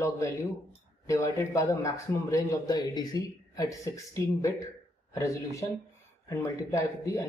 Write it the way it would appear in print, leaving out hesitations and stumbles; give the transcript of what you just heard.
Value divided by the maximum range of the ADC at 16-bit resolution and multiply with the